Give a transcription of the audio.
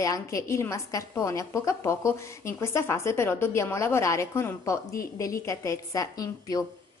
Anche il mascarpone a poco a poco. In questa fase però dobbiamo lavorare con un po' di delicatezza in più.